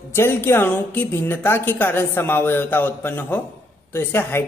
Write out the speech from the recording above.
जल के अणु की भिन्नता के कारण समावयवता उत्पन्न हो तो इसे